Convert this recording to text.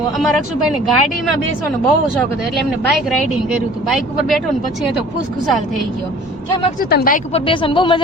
અમારા અક્ષુભાઈને ગાડીમાં બેસવાનો બહુ શોખ હતો, એટલે એમને બાઇક રાઇડિંગ કર્યું હતું. બાઇક ઉપર બેઠો ને પછી એ તો ખુશખુશાલ થઈ ગયો. કેમ અક્ષુ, તને બાઇક ઉપર બેસવાનું બહુ મજા?